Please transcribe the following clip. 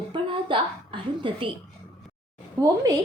ಒಬ್ಬಳಾದ ಅರುಂಧತಿ. ಒಮ್ಮೆ.